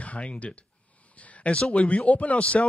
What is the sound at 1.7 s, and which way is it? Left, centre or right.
Speech, left.